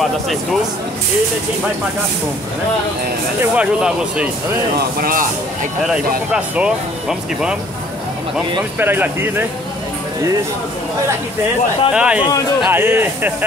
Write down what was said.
Acertou, ele é quem vai pagar as compras, né? Eu vou ajudar vocês, tá vendo? Ó, bora lá. Pera aí, vamos comprar só. Vamos que vamos. Vamos esperar ele aqui, né? Isso. Boa tarde, aí, aí.